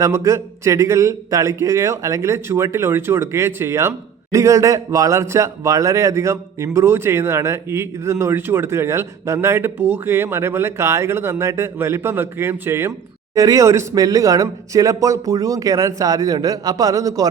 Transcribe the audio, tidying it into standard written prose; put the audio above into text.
നമുക്ക് ചെടികളിൽ തളിക്കുകയോ അല്ലെങ്കിൽ ചുവട്ടിൽ ഒഴിച്ചു കൊടുക്കുകയോ ചെയ്യാം. ചെടികളുടെ വളർച്ച വളരെയധികം ഇമ്പ്രൂവ് ചെയ്യുന്നതാണ് ഇതൊന്ന് ഒഴിച്ചു കൊടുത്തു കഴിഞ്ഞാൽ. നന്നായിട്ട് പൂക്കുകയും അതേപോലെ കായ്കൾ നന്നായിട്ട് വലിപ്പം വെക്കുകയും ചെയ്യും. ചെറിയ ഒരു സ്മെല്ല് കാണും, ചിലപ്പോൾ പുഴുവും കയറാൻ സാധ്യതയുണ്ട്. അപ്പോൾ അതൊന്ന്